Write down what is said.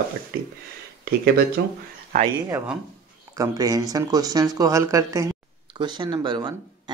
पट्टी। ठीक है बच्चों, आइए अब हम कंप्रिहेंशन क्वेश्चंस को हल करते हैं। Question number 1।